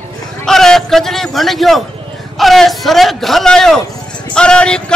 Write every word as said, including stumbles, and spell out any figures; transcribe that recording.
अरे कजली बन गयो, अरे सरे घालायो, अरे।